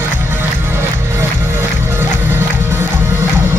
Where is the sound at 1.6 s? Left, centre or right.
Right.